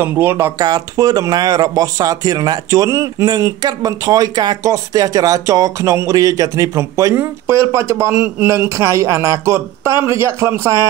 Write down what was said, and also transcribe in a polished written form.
សម្រួលដល់ការធ្វើដំណើររបស់សាធារណជន និងកាត់បន្ថយការកកស្ទះចរាចរណ៍ក្នុងរាជធានីភ្នំពេញពេលបច្ចុប្បន្ននិងថ្ងៃអនាគត។ តាមរយៈខ្លឹមសារ